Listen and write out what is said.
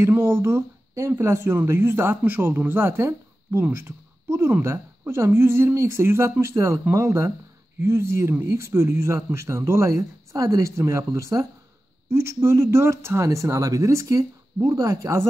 20 olduğu, enflasyonun da %60 olduğunu zaten bulmuştuk. Bu durumda hocam 120x'e 160 liralık maldan 120x bölü 160'tan dolayı sadeleştirme yapılırsa 3 bölü 4 tanesini alabiliriz ki buradaki